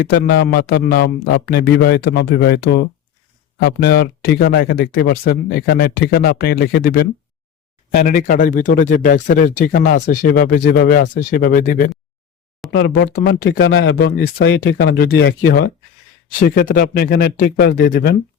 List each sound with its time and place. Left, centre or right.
0.1 s speech: left
12.6 s speech: centre
13.0 s speech: left